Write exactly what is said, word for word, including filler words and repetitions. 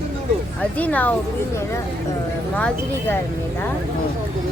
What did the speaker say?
అది నా ఒపీనియన్ మాధురి గారి మీద.